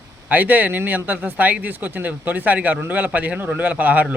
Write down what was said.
అయితే నిన్ను ఎంత స్థాయికి తీసుకొచ్చింది తొలిసారిగా 2015, 2016లో.